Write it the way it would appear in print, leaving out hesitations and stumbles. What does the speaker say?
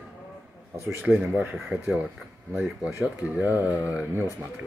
Осуществлением ваших хотелок на их площадке я не усматриваю.